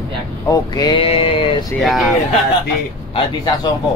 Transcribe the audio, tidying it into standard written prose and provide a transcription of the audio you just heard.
Oke, siap. Iki Hadi Sasongko.